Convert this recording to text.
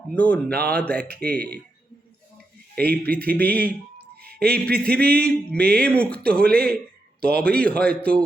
না দেখে। এই পৃথিবী মেয়ে মুক্ত হলে তবেই হয়তো।